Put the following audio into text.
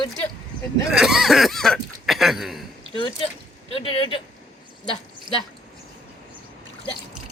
Tutu, Tutu, Tutu. ദാ, ദാ, ദാ.